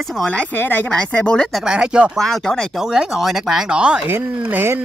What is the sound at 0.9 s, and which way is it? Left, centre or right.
Speech, centre.